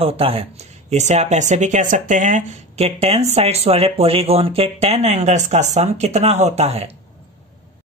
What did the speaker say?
होता है। इसे आप ऐसे भी कह सकते हैं कि 10 साइड्स वाले पॉलीगॉन के 10 एंगल्स का सम कितना होता है।